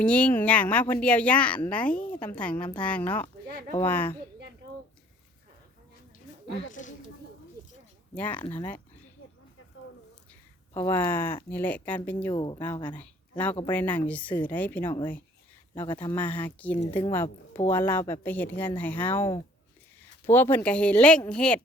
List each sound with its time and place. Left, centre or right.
0.0 s speech: centre
6.6 s speech: left
8.1 s speech: centre
10.8 s speech: centre
12.4 s speech: centre
12.6 s speech: centre
13.0 s a sound: centre
13.7 s speech: centre